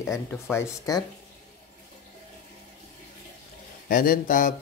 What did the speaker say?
and device care, and then tap.